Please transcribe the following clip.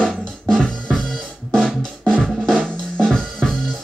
(no speech)